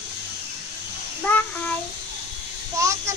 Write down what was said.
Bye.